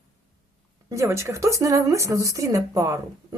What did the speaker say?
Дівчатки, хтось ненавмисно зустріне пару.